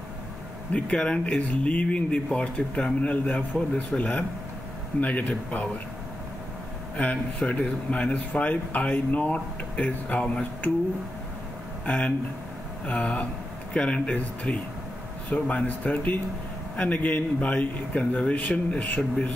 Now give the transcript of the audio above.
The current is leaving the positive terminal, therefore this will have negative power. And so it is minus 5, I naught is how much? 2, and current is 3. So minus 30, and again by conservation it should be